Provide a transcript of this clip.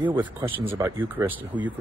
Deal with questions about Eucharist and who Eucharist.